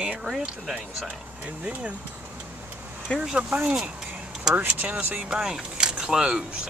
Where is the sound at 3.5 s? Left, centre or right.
Right.